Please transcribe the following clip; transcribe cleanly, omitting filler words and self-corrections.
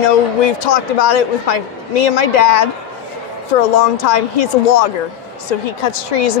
We've talked about it with me and my dad for a long time. He's a logger, so he cuts trees.